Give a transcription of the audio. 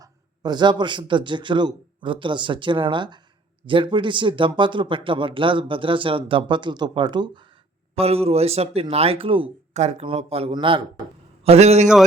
ప్రజాపరిషత్ అధ్యక్షులు రుత్తుల సత్యనారాయణ, జడ్పీటీసీ దంపతులు పెట్ల భద్రాచలం దంపతులతో పాటు పలువురు వైసీపీ నాయకులు కార్యక్రమంలో పాల్గొన్నారు. అదేవిధంగా.